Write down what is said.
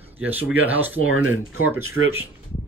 Yeah, so we got house flooring and carpet strips.